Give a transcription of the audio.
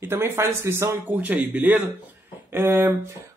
E também faz a inscrição e curte aí, beleza?